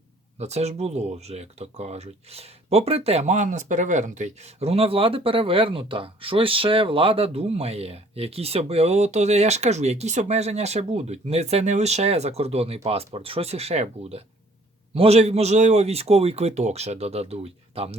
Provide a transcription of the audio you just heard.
Да це ж було вже, як то кажуть. Попри те, Маннас перевернутий. Руна влади перевернута. Щось ще влада думає. От я ж кажу, якісь обмеження ще будуть. Не, це не лише закордонний паспорт, щось іще буде. Може, можливо, військовий квиток ще додадуть. Там.